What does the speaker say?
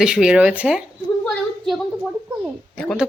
শুয়ে রয়েছে। এখন তো।